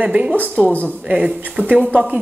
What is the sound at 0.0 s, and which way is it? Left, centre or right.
Speech, right.